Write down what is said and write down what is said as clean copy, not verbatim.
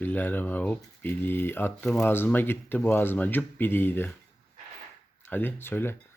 Bismillahirrahmanirrahim. Hop bidi. Attım ağzıma, gitti boğazıma. Cup bidiydi. Hadi söyle.